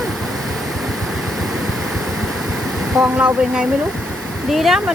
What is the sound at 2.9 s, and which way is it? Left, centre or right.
Speech, right.